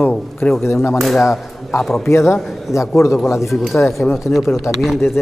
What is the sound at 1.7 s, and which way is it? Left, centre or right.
Speech, left.